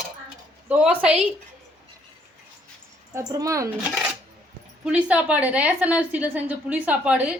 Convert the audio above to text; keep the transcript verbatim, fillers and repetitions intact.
தோசை, அப்புறமா புளி சாப்பாடு, ரேஷன் அரிசியில் செஞ்ச புளி சாப்பாடு.